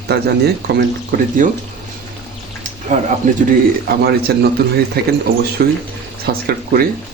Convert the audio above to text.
তা জানিয়ে কমেন্ট করে দিও। আর আপনি যদি আমার এই চ্যানেল নতুন হয়ে থাকেন, অবশ্যই সাবস্ক্রাইব করে।